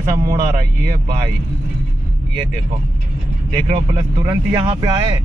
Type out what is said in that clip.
ऐसा मोड़ आ रहा है ये भाई, ये देखो, देख रहे हो, प्लस तुरंत यहाँ पे आए।